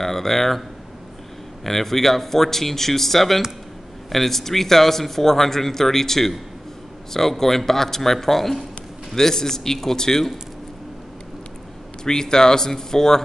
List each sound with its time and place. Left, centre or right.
0.0 s speech: centre
12.0 s speech: left